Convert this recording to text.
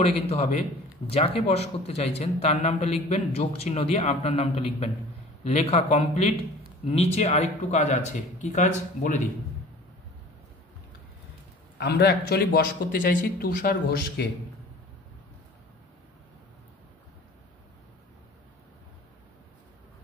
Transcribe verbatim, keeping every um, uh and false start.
করে কিন্তু হবে, যাকে বশ করতে চাইছেন তার নামটা লিখবেন, যোগ চিহ্ন দিয়ে আপনার নামটা লিখবেন। লেখা কমপ্লিট। নিচে আরেকটু কাজ আছে, কি কাজ বলে দিই। আমরা অ্যাকচুয়ালি বশ করতে চাইছি তুষার ঘোষকে।